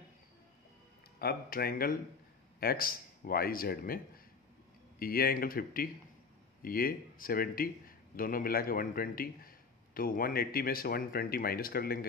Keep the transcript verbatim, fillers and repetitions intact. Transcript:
अब triangle x Y Z में ये एंगल फिफ्टी, ये सेवेंटी, दोनों मिला के वन ट्वेंटी, तो वन एट्टी में से one twenty minus कर लेंगे।